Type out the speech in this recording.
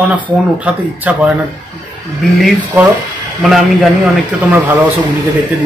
না, ফোন উঠাতে ইচ্ছা করে না, বিলিভ করো। মানে আমি জানি অনেককে তোমরা ভালোবাসো বুনিকে দেখতে।